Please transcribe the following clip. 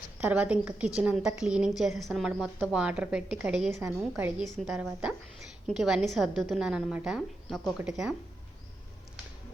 తర్వాత ఇంకా కిచెన్ అంతా క్లీనింగ్ చేసేసాను అనమాట. మొత్తం వాటర్ పెట్టి కడిగేసాను. కడిగేసిన తర్వాత ఇంక ఇవన్నీ సర్దుతున్నాను అనమాట ఒక్కొక్కటిగా.